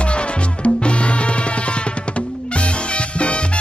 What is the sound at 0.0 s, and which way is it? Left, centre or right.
Music, left.